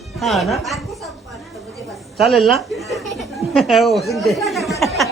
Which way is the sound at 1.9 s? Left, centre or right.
Centre.